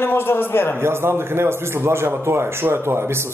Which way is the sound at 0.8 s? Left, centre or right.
Right.